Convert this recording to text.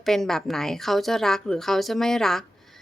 เป็นแบบไหน เขาจะรักหรือเขาจะไม่รัก